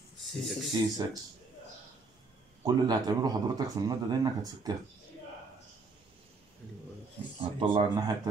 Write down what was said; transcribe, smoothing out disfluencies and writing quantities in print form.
C6. كل اللي هتعمله حضرتك في المادة دي انك هتفكها، هتطلع الناحية.